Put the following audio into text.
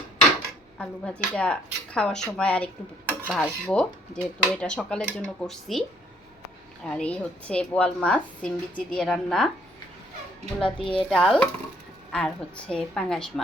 আলু ভাজিটা খাওয়ার সময় আর একটু ভাজবো, যেহেতু এটা সকালের জন্য করছি। আর এই হচ্ছে বোয়াল মাছ, সিম বিচি দিয়ে রান্না, গোলা দিয়ে ডাল, আর হচ্ছে পাঙ্গাস মাছ।